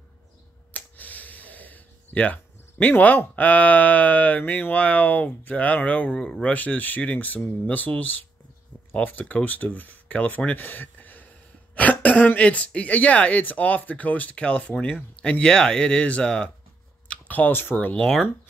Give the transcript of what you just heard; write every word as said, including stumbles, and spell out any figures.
Yeah. Meanwhile, uh, meanwhile, I don't know, Russia's shooting some missiles off the coast of California. It's, yeah, it's off the coast of California. And yeah, it is a cause for alarm.